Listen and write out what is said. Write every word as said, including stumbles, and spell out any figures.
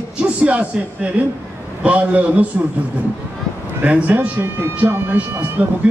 Tekçi siyasetlerin varlığını sürdürdü. Benzer şey tekçi anlayış aslında bugün.